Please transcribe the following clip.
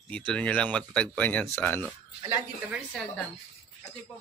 Dito nyo lang matatagpuan yan sa ano. Wala dito, very seldom.